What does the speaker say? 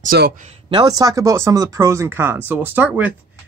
So now let's talk about some of the pros and cons. So we'll start with